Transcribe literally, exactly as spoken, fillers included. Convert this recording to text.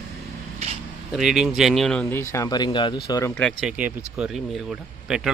Reading genuine ఉంది, tampering కాదు. Showroom track check చేయించుకోర్రి మీరు కూడా. పెట్రోల్.